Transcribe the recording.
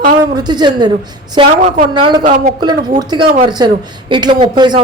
ఆమె మృతి చెందెను. శ్యామ కొన్నాళ్లకు ఆ మొక్కులను పూర్తిగా మరచెను. ఇట్లు 30